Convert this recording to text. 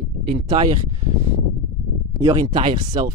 Your entire self.